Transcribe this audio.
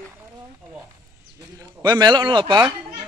Weh, melok no apa?